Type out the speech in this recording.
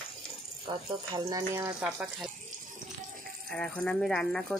কত খেলনা নিয়ে আমার পাপা খেলা। আর এখন আমি রান্না করছি।